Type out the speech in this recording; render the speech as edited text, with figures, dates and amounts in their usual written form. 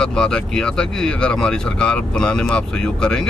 वादा किया था कि अगर हमारी सरकार बनाने में आप सहयोग करेंगे।